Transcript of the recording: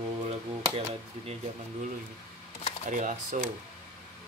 Lagu Piala Dunia zaman dulu ini. Ari Lasso.